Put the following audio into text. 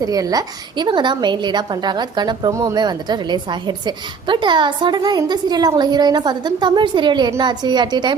சீரியலில் இவங்க தான் மெயின் லீடாக பண்ணுறாங்க. அதுக்கான ப்ரோமோவுமே வந்துட்டு ரிலீஸ் ஆகிடுச்சு. பட் சடனாக இந்த சீரியலில் அவங்கள ஹீரோயினாக பார்த்ததும் தமிழ் சீரியல் என்னாச்சு, அட் டைம்.